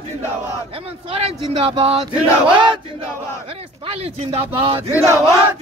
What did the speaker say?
जिंदाबाद। हेमंत सोरेन जिंदाबाद। जिंदाबाद, जिंदाबाद। गणेश माली जिंदाबाद। जिंदाबाद।